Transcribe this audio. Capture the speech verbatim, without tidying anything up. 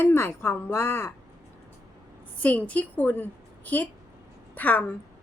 นั่นหมายความว่า สิ่งที่คุณคิด ทำ